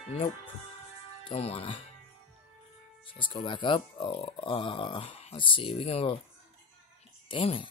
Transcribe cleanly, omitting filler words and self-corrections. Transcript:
Nope. Don't wanna. So let's go back up. Oh, let's see. We can go. Damn it.